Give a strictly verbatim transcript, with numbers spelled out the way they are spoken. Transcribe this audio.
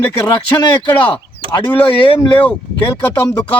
రక్షణ ఎక్కడ? అడవిలో ఏం లేవు. కేల్కతం దుకాణం.